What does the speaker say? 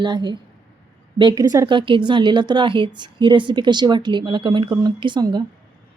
आहे. बेकरीसारखा केक झालेला तर आहेच. ही रेसिपी कशी वाटली मला कमेंट करून नक्की सांगा.